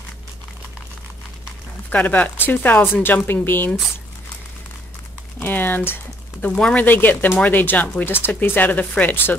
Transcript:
I've got about 2,000 jumping beans, and the warmer they get, the more they jump. We just took these out of the fridge, so